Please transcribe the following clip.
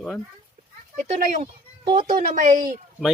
Ito na yung puto na may